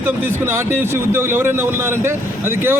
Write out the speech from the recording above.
తీసుకున్న ఆర్టీసీ ఉద్యోగులు ఎవరైనా ఉన్నారంటే అది కేవలం.